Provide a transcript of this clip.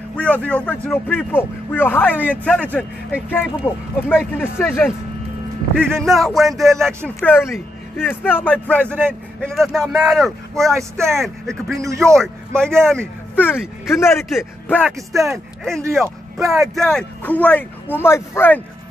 We are the original people. We are highly intelligent and capable of making decisions. He did not win the election fairly. He is not my president, and it does not matter where I stand. It could be New York, Miami, Philly, Connecticut, Pakistan, India, Baghdad, Kuwait, where my friend